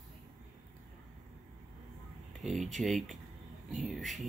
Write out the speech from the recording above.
Okay, Jake, here she